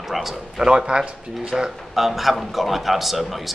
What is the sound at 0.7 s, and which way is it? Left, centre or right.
Speech, right.